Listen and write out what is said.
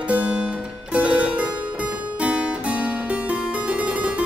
(no speech)